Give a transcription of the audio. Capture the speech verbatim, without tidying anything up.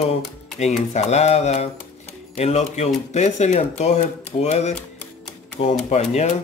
En ensalada, en lo que a usted se le antoje puede acompañar.